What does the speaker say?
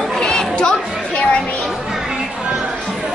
Dog care, I mean.